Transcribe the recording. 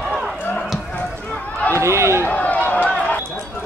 Ini.